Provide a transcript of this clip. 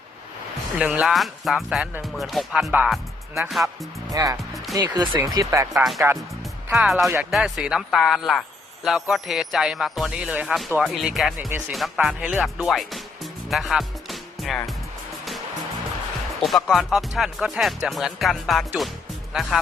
1,316,000 บาทนะครับเนี่ยนี่คือสิ่งที่แตกต่างกัน ถ้าเราอยากได้สีน้ำตาลล่ะ เราก็เทใจมาตัวนี้เลยครับ ตัว Elegant นี่มีสีน้ำตาลให้เลือกด้วย นะครับ อุปกรณ์ออปชั่นก็แทบจะเหมือนกันบางจุดนะครับ